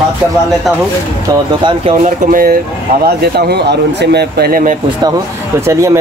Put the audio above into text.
बात करवा लेता हूँ। तो दुकान के ओनर को मैं आवाज़ देता हूँ और उनसे मैं पहले पूछता हूँ। तो चलिए मैं।